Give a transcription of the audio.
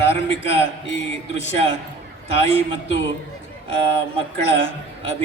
ಪ್ರಾರಂಭಿಕ ಈ ದೃಶ್ಯ ತಾಯಿ ಮತ್ತು ಮಕ್ಕಳ.